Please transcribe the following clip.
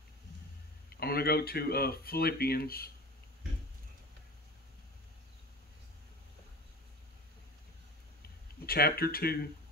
I'm going to go to Philippians chapter 2.